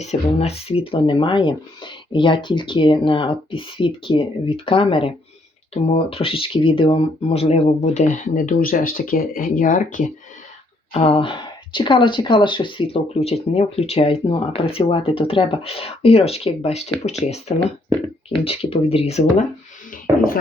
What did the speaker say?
Бо у нас світло немає. Я тільки на підсвітки від камери, тому трошечки відео, можливо, буде не дуже аж таке ярке. А чекала, чекала, що світло включать, не включають, ну а працювати то треба. Огірочки, як бачите, почистила, кінчики повідрізувала. І